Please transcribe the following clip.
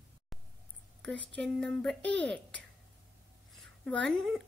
Question number 8. 1